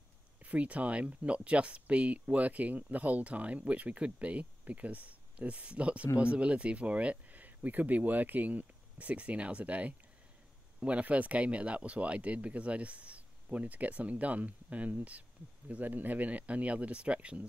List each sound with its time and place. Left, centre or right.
0.4 s speech: right